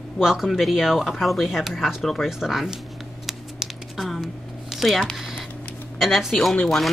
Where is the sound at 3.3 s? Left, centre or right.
Centre.